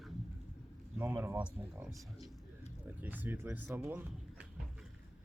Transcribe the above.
Номер власника ось. Такий світлий салон.